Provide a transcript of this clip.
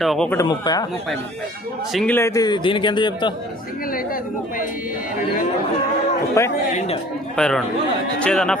ఒక్కొక్కటి 30? 30 30. సింగిల్ అయితే దీనికి ఎంత చెప్తావు? సింగిల్ అయితే అది 32,000. 30? 2. 32. ఇచ్చేదన్నా?